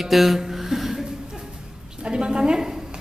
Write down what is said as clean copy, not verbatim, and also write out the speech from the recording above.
Kita. Ada bangkangan?